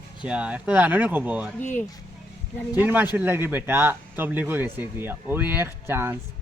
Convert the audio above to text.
আচ্ছা, একটা জানো নি খবর? জি, জানি না। 3 মাসর লাগি বেটা তবলিগো গেছে গিয়া, ওই এক চান্স।